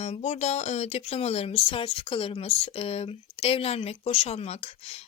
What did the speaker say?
Burada diplomalarımız, sertifikalarımız, evlenmek, boşanmak,